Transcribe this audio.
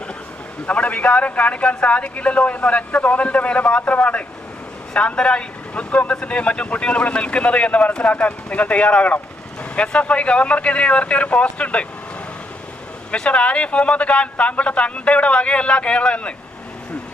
നമ്മുടെ വികാരം കാണിക്കാൻ സാധിക്കില്ലല്ലോ എന്നൊരൊറ്റ തോന്നലിന്റെ മേലെ മാത്രമാണ് ശാന്തരായി യൂത്ത് കോൺഗ്രസിന്റെയും മറ്റും കുട്ടികൾ ഇവിടെ നിൽക്കുന്നത് എന്ന് മനസ്സിലാക്കാൻ നിങ്ങൾ തയ്യാറാകണം. SFI ഗവർണർക്കെതിരെ ഉയർത്തിയ ഒരു പോസ്റ്റ് ഉണ്ട്, മിസ്റ്റർ ആരിഫ് മുഹമ്മദ് ഖാൻ, താങ്കളുടെ തന്തയുടെ വകയല്ല കേരളം എന്ന്.